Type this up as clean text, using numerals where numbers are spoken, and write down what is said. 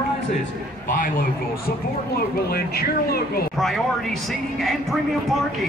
Prizes. Buy local, support local, and cheer local. Priority seating and premium parking.